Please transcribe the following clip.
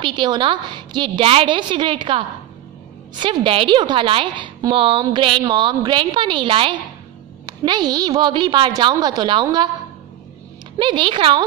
पीते हो ना? ये डैड है सिगरेट का। सिर्फ डैडी उठा लाए, mom, grand mom, grandpa नहीं लाए। नहीं, वो अगली बार जाऊंगा तो लाऊंगा। मैं देख रहा हूँ।